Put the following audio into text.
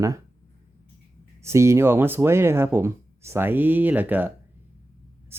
นะ สีนี่ออกมาสวยเลยครับผม ใสแล้วก็